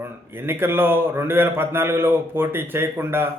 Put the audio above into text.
ఎన్నికల్లో 2014లో పోటీ చేయకుండా.